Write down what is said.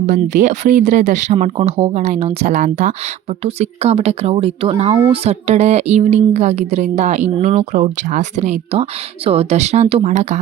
ಬಂದ್ವಿ. ಫ್ರೀ ಇದ್ದರೆ ದರ್ಶನ ಮಾಡ್ಕೊಂಡು ಹೋಗೋಣ ಇನ್ನೊಂದು ಸಲ ಅಂತ. ಬಟ್ಟು ಸಿಕ್ಕಾಪಟ್ಟೆ ಕ್ರೌಡ್ ಇತ್ತು. ನಾವು ಸ್ಯಾಟರ್ಡೆ ಈವ್ನಿಂಗ್ ಆಗಿದ್ದರಿಂದ ಇನ್ನೂ ಕ್ರೌಡ್ ಜಾಸ್ತಿನೇ ಇತ್ತು. ಸೊ ದರ್ಶನ ಅಂತೂ ಮಾಡೋಕೆ.